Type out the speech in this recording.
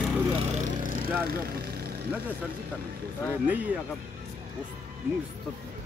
بیا زه نه دی سر جي که نه، یو سړی نه یي، هغه اوس موږ.